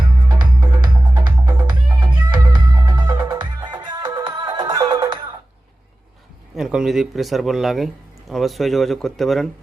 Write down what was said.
এরকম যদি প্রেসার বল লাগে অবশ্যই যোগাযোগ করতে পারেন।